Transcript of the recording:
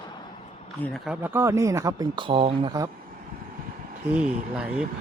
นี่นะครับ แล้วก็นี่นะครับเป็นคลองนะครับ ที่ไหล